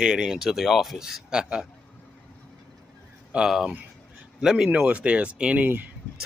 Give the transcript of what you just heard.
Head into the office. Let me know if there's any.